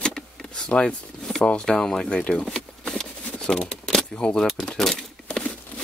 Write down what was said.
Slides, falls down like they do. So if you hold it up until.